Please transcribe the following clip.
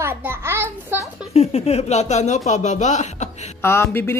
Pataas. Platano, pababa. Bibili.